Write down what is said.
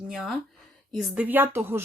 Дня із 9.